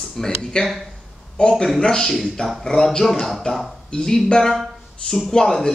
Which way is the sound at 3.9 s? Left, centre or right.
Centre.